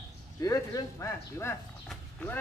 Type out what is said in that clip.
ถือ ถือมา ถือมา ถือมา